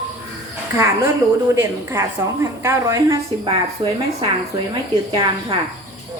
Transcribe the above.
ค่ะเลิศหรูดูเด่นค่ะ 2,950 บาท สวยไม่ส่าง สวยไม่จืดจางค่ะ